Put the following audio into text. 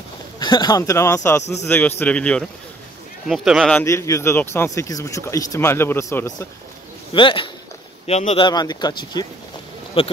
Antrenman sahasını size gösterebiliyorum. Muhtemelen değil, %98,5 ihtimalle burası orası. Ve yanında da hemen dikkat çekeyim. Bakın.